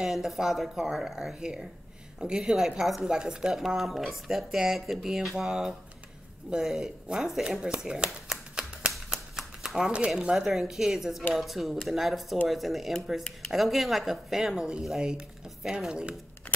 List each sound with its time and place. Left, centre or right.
0.0 s speech: centre
7.1 s speech: centre
7.5 s shuffling cards: centre
9.9 s speech: centre
16.5 s keys jangling: left